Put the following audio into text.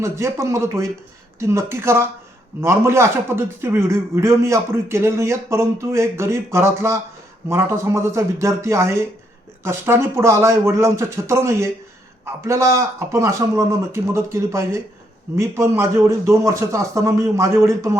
जे पण मदत होईल ती नक्की करा. नॉर्मली अशा पद्धतीचे व्हिडिओ व्हिडिओ मी यापूर्वी केलेले नाही आहेत, परंतु एक गरीब घरातला मराठा समाजाचा विद्यार्थी आहे, कष्टाने पुढं आला आहे, वडिलांचं छत्र नाही आहे. आपल्याला आपण अशा मुलांना नक्की मदत केली पाहिजे. मी पण माझे वडील 2 वर्षाचा असताना माझे वडील पण.